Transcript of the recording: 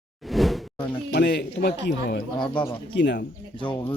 মানে তোমার কি হয়? আমার বাবা। কি নাম? জগবন্ধু।